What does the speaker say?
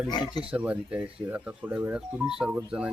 पालिकेचे सर्व अधिकारी असतील. आता थोड्या वेळात तुम्ही सर्वच जणांनी.